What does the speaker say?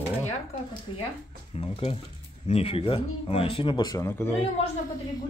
Яркая, как и я. Ну-ка. Нифига. Она не сильно большая. Ну-ка давай. Ну, ее можно подрегулировать.